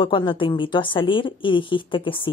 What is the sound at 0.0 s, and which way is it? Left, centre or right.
A woman's voice, left.